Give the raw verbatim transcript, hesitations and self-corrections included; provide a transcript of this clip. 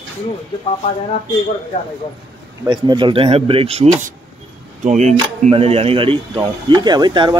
सुनो, ये पापा जाना आपके एक बार जाना एक बार। भाई इसमें डल रहे हैं ब्रेक शूज़, क्योंकि मैंने लिया नहीं गाड़ी गाँव। ये क्या है भाई तार?